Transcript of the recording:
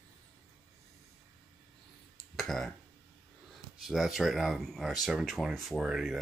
Okay, so that's right now our 720 480.